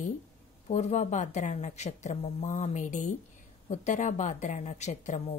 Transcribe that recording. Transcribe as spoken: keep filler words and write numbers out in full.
పూర్వభాద్ర నక్షత్రము మామిడి, ఉత్తరాభాద్ర నక్షత్రము.